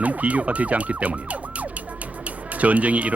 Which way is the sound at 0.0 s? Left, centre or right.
Right.